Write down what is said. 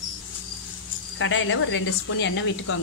கடாயில் ஒரு 2 ஸ்பூன் எண்ணெய் விட்டுக்கோங்க.